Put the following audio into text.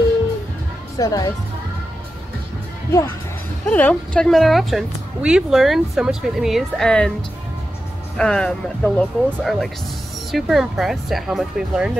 So nice. Yeah, I don't know, talking about our options. We've learned so much Vietnamese, and the locals are like super impressed at how much we've learned.